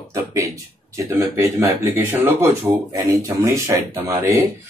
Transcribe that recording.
The page. જે તમે પેજમાં એપ્લિકેશન લખો છો એની જમણી સાઈડ તમારે.